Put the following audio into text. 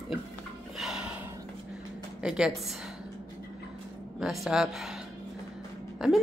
It gets messed up. I'm in